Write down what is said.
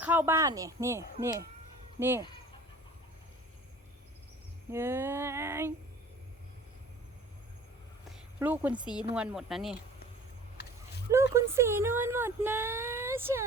เข้าบ้านนี่นี่นี่ นี่ เฮ้ย ลูกคุณสีนวลหมดนะนี่ ลูกคุณสีนวลหมดนะ